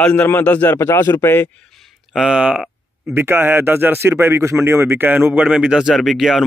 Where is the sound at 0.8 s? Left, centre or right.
Left.